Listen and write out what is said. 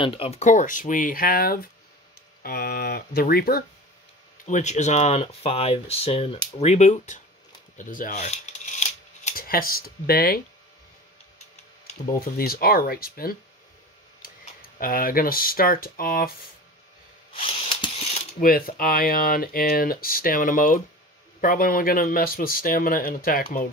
And of course, we have the Reaper, which is on 5 Sin Reboot. That is our test bay. Both of these are right spin. Gonna start off with Aion in stamina mode. Probably only gonna mess with stamina and attack mode.